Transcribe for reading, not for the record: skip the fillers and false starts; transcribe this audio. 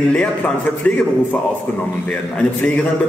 Lehrplan für Pflegeberufe aufgenommen werden. Eine Pflegerin